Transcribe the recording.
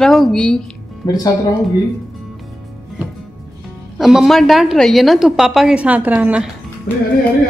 रहोगी? मेरे साथ रहोगी? अब मम्मा डांट रही है ना, तो पापा के साथ रहना। अरे अरे अरे।